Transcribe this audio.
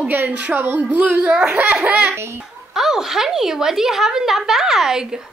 Get in trouble, loser. Oh, honey, what do you have in that bag?